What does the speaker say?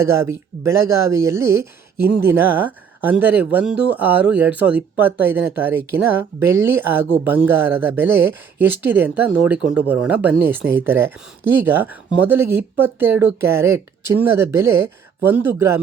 ಬೆಳಗಾವಿಯಲ್ಲಿ ಇಂದಿನ, ಅಂದರೆ 1-6-2025ನೇ ತಾರೀಕಿನ ಬೆಳ್ಳಿ ಹಾಗೂ ಬಂಗಾರದ ಬೆಲೆ ಎಷ್ಟಿದೆ ಅಂತ ನೋಡಿಕೊಂಡು ಬರೋಣ ಬನ್ನಿ ಸ್ನೇಹಿತರೆ. ಈಗ ಮೊದಲಿಗೆ 22 ಕ್ಯಾರೆಟ್ ಚಿನ್ನದ ಬೆಲೆ 1 ಗ್ರಾಮ್.